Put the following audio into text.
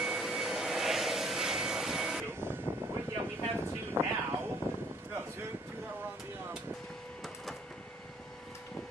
Two? Yeah, we have two now. No, two that were on the.